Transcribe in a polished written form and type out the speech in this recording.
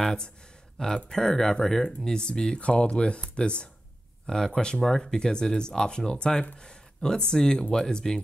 That paragraph right here needs to be called with this question mark because it is optional type. And let's see what is being